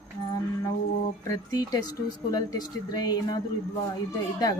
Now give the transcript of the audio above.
ನಾವು ಪ್ರತಿ ಟೆಸ್ಟು, ಸ್ಕೂಲಲ್ಲಿ ಟೆಸ್ಟ್ ಇದ್ದರೆ, ಏನಾದರೂ ಇದ್ದಾಗ.